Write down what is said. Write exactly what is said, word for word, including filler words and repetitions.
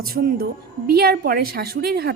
পছন্দ, বিয়ার পরে শাশুড়ির হাত।